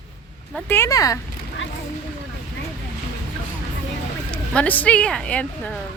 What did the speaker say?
ಮತ್ತೇನ ಮನುಷ್ಯರಿಗೆ ಏನ್?